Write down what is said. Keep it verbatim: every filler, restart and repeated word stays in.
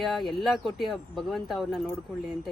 ಎಲ್ಲ ಕೊಟ್ಟು ಭಗವಂತ ಅವ್ರನ್ನ ನೋಡ್ಕೊಳ್ಳಿ ಅಂತ.